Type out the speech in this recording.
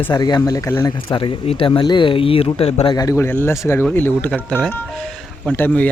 ಸಾರಿಗೆ, ಆಮೇಲೆ ಕಲ್ಯಾಣ ಸಾರಿಗೆ. ಈ ಟೈಮಲ್ಲಿ ಈ ರೂಟಲ್ಲಿ ಬರೋ ಗಾಡಿಗಳು, ಎಲ್ಲ ಗಾಡಿಗಳು ಇಲ್ಲಿ ಊಟಕ್ಕೆ ಆಗ್ತವೆ. ಒಂದು ಟೈಮ್.